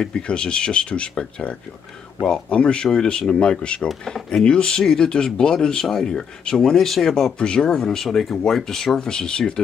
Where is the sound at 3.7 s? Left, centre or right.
Centre.